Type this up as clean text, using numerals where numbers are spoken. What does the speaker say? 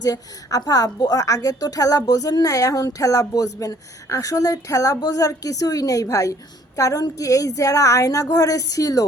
যে আফা আগে তো ঠেলা বোঝেন না, এখন ঠেলা বুঝবেন। আসলে ঠেলা বোঝার কিছুই নেই ভাই। কারণ কি, এই যারা আয়না ঘরে ছিল।